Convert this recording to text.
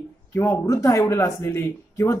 किंवा वृद्ध आईवडील असलेले किंवा